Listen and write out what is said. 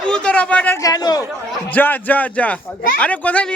তোর অপারেটর গেল, যা যা যা। আরে কোথায়?